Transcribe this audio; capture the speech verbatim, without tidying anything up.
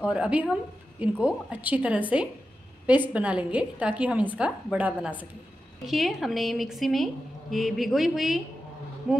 और अभी हम इनको अच्छी तरह से पेस्ट बना लेंगे ताकि हम इसका वड़ा बना सकें। देखिए, हमने मिक्सी में ये भिगोई हुई मूंग।